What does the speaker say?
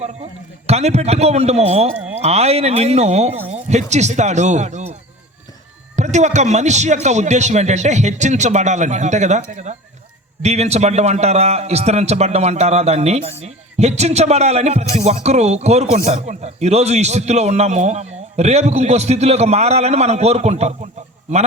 కనిపెట్టుకో ఉండుము, ఆయన నిన్ను హెచ్చిస్తాడు. ప్రతి ఒక్క మనిషి యొక్క ఉద్దేశం ఏంటంటే హెచ్చించబడాలని, అంతే కదా. దీవించబడ్డం అంటారా, విస్తరించబడ్డం అంటారా, దాన్ని హెచ్చించబడాలని ప్రతి ఒక్కరూ కోరుకుంటారు. ఈరోజు ఈ స్థితిలో ఉన్నాము, రేపు ఇంకో స్థితిలోకి మారాలని మనం కోరుకుంటాం.